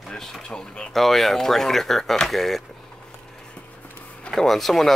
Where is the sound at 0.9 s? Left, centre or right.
Centre.